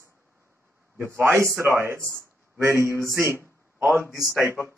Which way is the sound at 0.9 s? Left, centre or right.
Right.